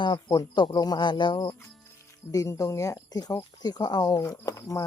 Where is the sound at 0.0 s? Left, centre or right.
Centre.